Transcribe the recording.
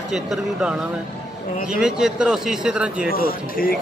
چیتر وی اڈانا میں۔ جیویں چیتر ہوسی، اسے طرح جیٹھ ہوسی۔ ٹھیک۔